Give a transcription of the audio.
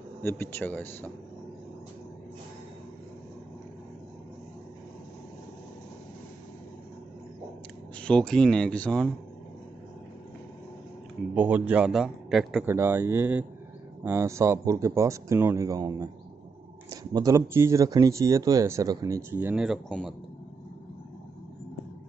ये पीछे का हिस्सा। शौकीन है किसान बहुत ज़्यादा। ट्रैक्टर खड़ा है ये शाहपुर के पास किनौनी गांव में। मतलब चीज़ रखनी चाहिए तो ऐसे रखनी चाहिए, नहीं रखो मत।